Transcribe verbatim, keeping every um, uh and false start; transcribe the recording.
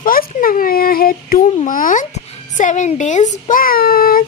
First नहाया है two month seven days बाद।